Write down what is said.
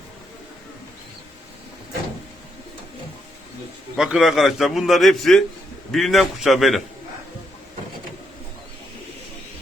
Bakın arkadaşlar, bunlar hepsi bilinen kuşlar beyler.